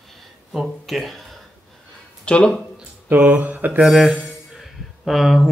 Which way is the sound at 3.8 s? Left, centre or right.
Centre.